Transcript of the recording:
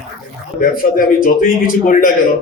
ব্যবসাতে আমি যতই কিছু করি না কেন।